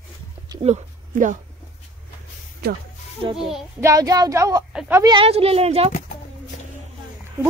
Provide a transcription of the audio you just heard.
लो जाओ जाओ जाओ जाओ जाओ जाओ, अभी आना तो ले लेना, जाओ।